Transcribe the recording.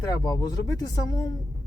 Треба або зробити самому.